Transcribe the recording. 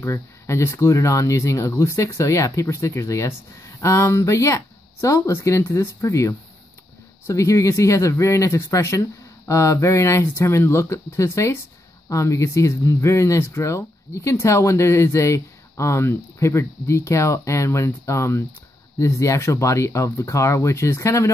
And just glued it on using a glue stick. So yeah, paper stickers, I guess. But yeah, so let's get into this preview. So over here you can see he has a very nice expression, very nice determined look to his face. You can see his very nice grill. You can tell when there is a paper decal and when this is the actual body of the car, which is kind of